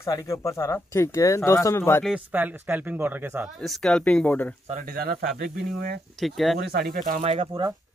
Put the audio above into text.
साड़ी के ऊपर सारा। ठीक है दोस्तों, मैं बात स्कैल्पिंग बॉर्डर के साथ, स्कैल्पिंग बॉर्डर, सारा डिजाइनर फैब्रिक भी नहीं हुए हैं। ठीक है, पूरी साड़ी पे काम आएगा पूरा।